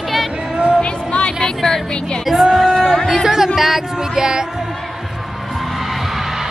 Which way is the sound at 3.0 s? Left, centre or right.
Centre.